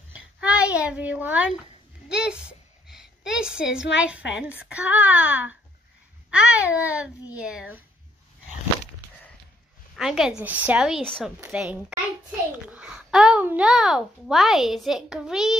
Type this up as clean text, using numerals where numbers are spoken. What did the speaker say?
Hi everyone. This is my friend's car. I love you. I'm going to show you something. Oh no, why is it green?